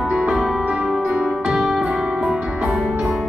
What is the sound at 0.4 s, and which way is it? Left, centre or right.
Music, centre.